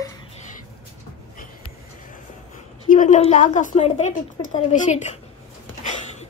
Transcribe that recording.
ಇವಾಗ ನಾವು log of ಮಾಡಿದ್ರೆ ಬಿಟ್ಬಿಡ್ತಾರೆ ಬೆಡ್ಶೀಟ್.